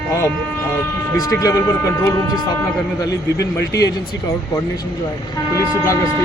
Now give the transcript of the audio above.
District लेवलवर control रूमची स्थापना करण्यात आली. विभिन्न multi agency coordination जो आहे, पोलीस विभाग असतील.